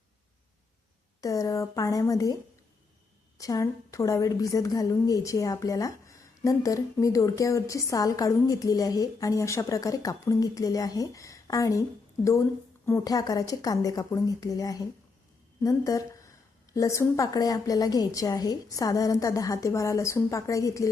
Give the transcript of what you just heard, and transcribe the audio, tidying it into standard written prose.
तर पाण्यामध्ये छान थोडा वेळ भिजत घालून घ्यायची आहे आपल्याला. नंतर मी दोडक्यावरची साल काढून घेतलेली आहे आणि अशा प्रकारे कापून घेतलेले आहे आणि दोन मोठ्या आकाराचे कांदे कापून घेतलेले आहे. नंतर लसूण पाकळ्या आपल्याला घ्यायच्या आहे. साधारणतः 10 ते 12 लसूण पाकळ्या घेतलेल्या.